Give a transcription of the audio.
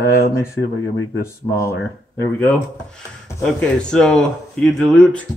Let me see if I can make this smaller. There we go. Okay, so you dilute.